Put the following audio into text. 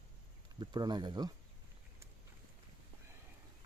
ಬಿಟ್ಬಿಡೋಣ ಈಗ ಇದು.